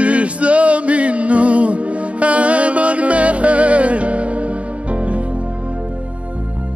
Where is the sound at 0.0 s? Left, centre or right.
Right.